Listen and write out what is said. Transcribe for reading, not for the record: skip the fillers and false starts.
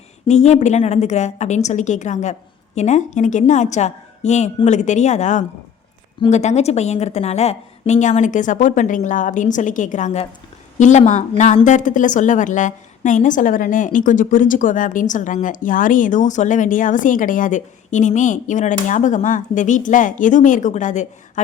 நீ ஏன் இப்படிலாம் நடந்துக்கிற அப்படின்னு சொல்லி கேட்குறாங்க. என்ன, எனக்கு என்ன ஆச்சா? ஏன் உங்களுக்கு தெரியாதா? உங்கள் தங்கச்சி பையங்கிறதுனால நீங்கள் அவனுக்கு சப்போர்ட் பண்ணுறீங்களா அப்படின்னு சொல்லி கேட்குறாங்க. இல்லைம்மா, நான் அந்த அர்த்தத்தில் சொல்ல வரல, நான் என்ன சொல்ல வரேன்னு நீ கொஞ்சம் புரிஞ்சுக்கோவ அப்படின்னு சொல்கிறாங்க. யாரும் எதுவும் சொல்ல வேண்டிய அவசியம் கிடையாது. இனிமே இவனோட ஞாபகமாக இந்த வீட்டில் எதுவுமே இருக்கக்கூடாது.